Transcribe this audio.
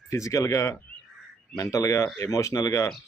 ఫిజికల్గా, మెంటల్గా, ఎమోషనల్గా.